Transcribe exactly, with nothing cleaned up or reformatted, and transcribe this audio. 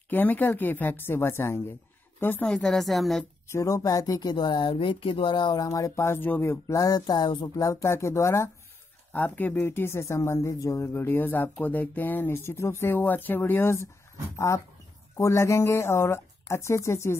Chemical के effect से बचाएंगे। दोस्तों, इस तरह से हम नेचुरोपैथी के द्वारा, आयुर्वेद के द्वारा और हमारे पास जो भी उपलब्धता है उस उपलब्धता के द्वारा आपके ब्यूटी से संबंधित जो भी वीडियोस आपको देखते हैं, निश्चित रूप से वो अच्छे वीडियोस आपको लगेंगे और अच्छे अच्छे चीज़।